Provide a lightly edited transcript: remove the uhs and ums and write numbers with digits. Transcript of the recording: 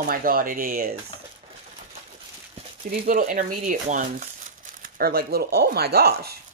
Oh my God, it is. See, these little intermediate ones are like little, oh my gosh.